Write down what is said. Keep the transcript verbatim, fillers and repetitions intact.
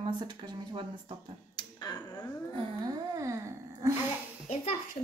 Maseczkę, żeby mieć ładne stopy. A. Ale ja zawsze.